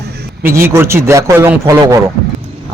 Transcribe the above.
আমি কী করছি দেখো এবং ফলো করো।